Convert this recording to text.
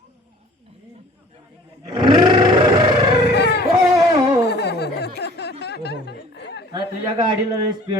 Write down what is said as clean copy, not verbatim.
हो. नाही, तुझ्या गाडीला लय स्पीड.